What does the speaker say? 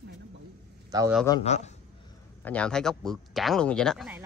Trời ơi, có nó. Cả nhà thấy gốc bự chản luôn vậy đó.